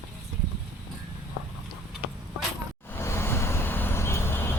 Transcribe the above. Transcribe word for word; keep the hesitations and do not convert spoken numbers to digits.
(no speech)